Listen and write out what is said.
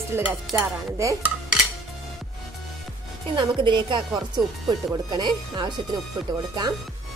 ഉള്ളൊരു അച്ചാറാണിത്. ഇനി നമുക്കിതിലേക്ക് കുറച്ച് ഉപ്പിട്ട് കൊടുക്കണേ. ആവശ്യത്തിന് ഉപ്പിട്ട് കൊടുക്കാം.